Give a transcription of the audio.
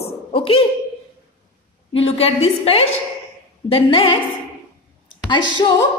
Okay. You look at this page. The next, I show.